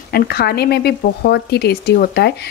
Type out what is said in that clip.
And खाने में भी बहुत ही टेस्टी होता है।